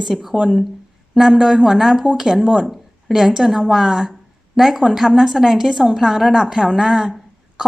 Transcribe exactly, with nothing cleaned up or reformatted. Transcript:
สิบ คน นำโดยหัวหน้าผู้เขียนบท เหลียงเจินฮวา ได้ขนทัพนักแสดงที่ทรงพลังระดับแถวหน้า